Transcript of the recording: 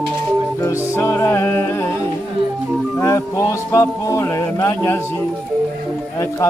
De soleil. Elle pose pas pour les magazines, elle travaille.